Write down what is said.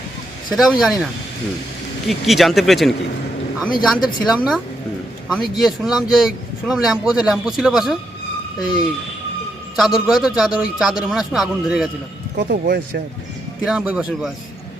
সেটা আমি জানি না। কি কি জানতে পেরেছেন কি? আমি জানতে ছিলাম না। আমি গিয়ে শুনলাম ল্যাম্পো ছিল পাশে, এই চাদর করে তো চাদর, ওই চাদরের মনে হয় আগুন ধরে গেছিলো। কত বয়স স্যার? 93 বছর বয়স।